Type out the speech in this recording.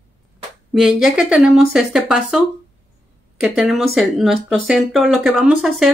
Bien, ya que tenemos este paso, que tenemos nuestro centro, lo que vamos a hacer